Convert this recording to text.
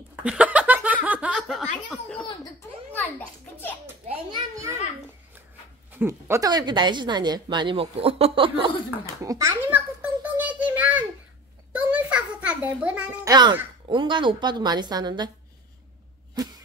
많이 먹으면 너 똥똥한데, 그치? 왜냐면 어떻게 이렇게 날씬하니? 많이 먹고. 먹었습니다. 많이 먹고 똥똥해지면 똥을 싸서 다 내보내는 거야. 야, 온간 오빠도 많이 싸는데?